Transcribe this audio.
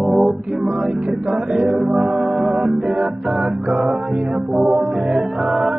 Foki mai ke ta ʻeva, pea ta kai ʻa pō he.